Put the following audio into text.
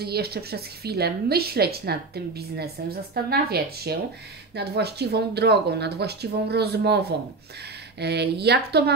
Jeszcze przez chwilę myśleć nad tym biznesem, zastanawiać się nad właściwą drogą, nad właściwą rozmową. Jak to ma